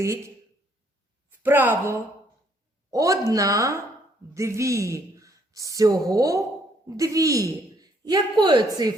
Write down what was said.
Вправо. Одна, дві. Всього дві. Якою цифрою?